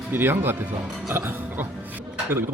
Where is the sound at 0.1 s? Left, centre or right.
Right.